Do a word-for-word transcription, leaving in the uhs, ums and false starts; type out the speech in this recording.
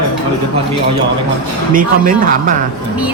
ผลิตภัณฑ์มีอย.ไหมครับ มีคอมเมนต์ถามมา มี